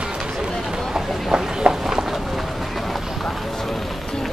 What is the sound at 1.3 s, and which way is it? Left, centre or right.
Run, right.